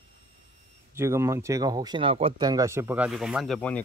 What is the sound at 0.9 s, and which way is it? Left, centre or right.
Speech, centre.